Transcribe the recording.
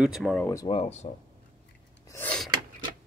Tomorrow as well, so.